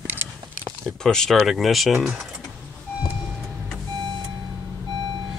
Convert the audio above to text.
A push start ignition.